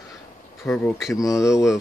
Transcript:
Purple kimono with